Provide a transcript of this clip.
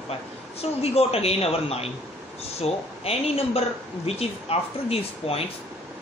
So we got again our 9. So any number which is after these points.